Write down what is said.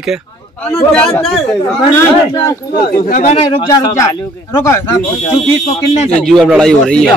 ठीक है। रुक जा, रुक जा, रुको, जो 20 को कितने ये जुआ लड़ाई हो रही है।